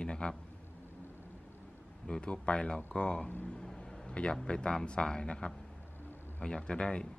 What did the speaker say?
นะครับ โดยทั่วไปเราก็ ขยับไปตามสายนะครับ เราอยากจะได้